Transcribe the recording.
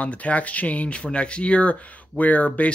On the tax change for next year, where